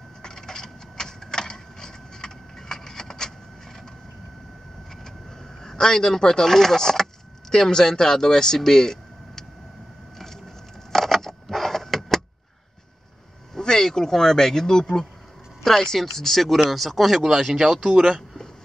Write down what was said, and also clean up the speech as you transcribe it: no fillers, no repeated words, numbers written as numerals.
Ainda no porta-luvas, temos a entrada USB. O veículo com airbag duplo, traz cintos de segurança com regulagem de altura.